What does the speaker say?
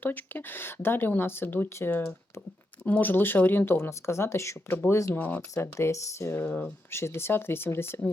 Точки. Далі у нас ідуть, можу лише орієнтовно сказати, що приблизно це десь 60-80.